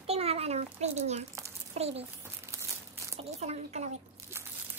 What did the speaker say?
Ito yung mga ano, freebie niya. Freebies. Tag-isa lang ang kalawit.